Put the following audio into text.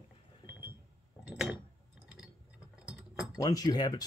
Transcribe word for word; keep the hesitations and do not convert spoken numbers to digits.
Once you have it